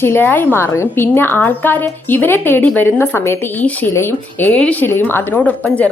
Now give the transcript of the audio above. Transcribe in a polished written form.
ശിലയായി മാറുകയും പിന്നെ ആൾക്കാർ ഇവരെ തേടി വരുന്ന സമയത്ത് ഈ ശിലയും 7 ശിലയും അതിനോടൊപ്പം ചേർന്ന്.